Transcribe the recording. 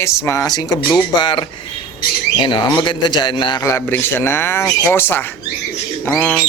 Mga singko blue bar. Ayun, oh, ang maganda dyan, nakakalabring siya ng Kosa. Ang